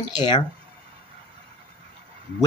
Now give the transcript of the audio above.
Air.